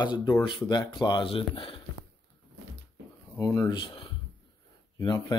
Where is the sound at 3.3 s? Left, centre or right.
Centre.